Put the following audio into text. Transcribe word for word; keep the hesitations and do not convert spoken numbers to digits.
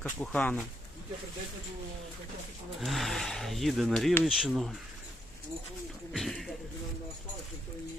Кохана. Їде на Рівненщину.